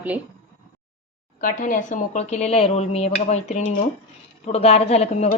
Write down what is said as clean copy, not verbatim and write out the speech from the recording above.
आपले काठाने असं मोकळं केलेलं आहे रोल मी. बघा मैत्रिणीनो, थोडं गार झालं की मग.